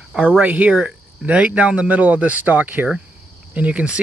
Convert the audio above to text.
are right here, right down the middle of this stalk here. And you can see